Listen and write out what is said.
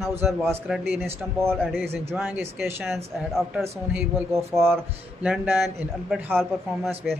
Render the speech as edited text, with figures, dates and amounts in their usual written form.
Hauser was currently in Istanbul and is enjoying his vacations, and after soon he will go for London in Albert Hall performance where